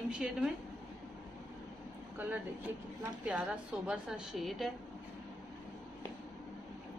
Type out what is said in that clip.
Shade में colour देखिए कितना प्यारा सोबर सा शेड है।